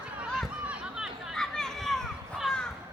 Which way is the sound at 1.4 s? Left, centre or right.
Centre.